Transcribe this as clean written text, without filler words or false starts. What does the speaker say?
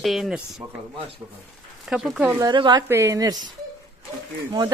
Beğenir. Bakalım, aç bakalım. Kapı kolları bak beğenir. Sürpriz.